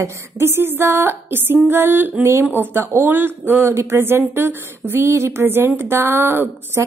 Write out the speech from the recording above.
This is the single name of the all represent. We represent the